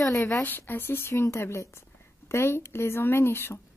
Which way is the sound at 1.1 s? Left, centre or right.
Left.